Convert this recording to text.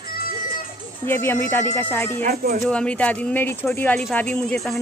ये भी अमृता दी का साड़ी है, जो अमृता दी मेरी छोटी वाली भाभी मुझे पहन।